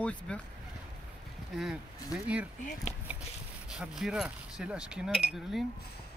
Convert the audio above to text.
קרויצברג, בעיר הבירה של אשכנז ברלין.